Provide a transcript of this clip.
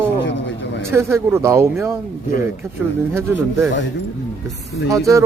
채색으로 나오면 이게 capsuling 해주는데 사제로.